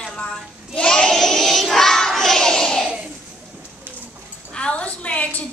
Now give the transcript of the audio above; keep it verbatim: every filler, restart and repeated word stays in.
Am I? Davy Crockett. I was married to.